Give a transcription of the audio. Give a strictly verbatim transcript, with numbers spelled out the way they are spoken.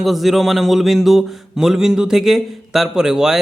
Zero মানে মূলবিন্দু, মূলবিন্দু থেকে তারপরে ওয়াই।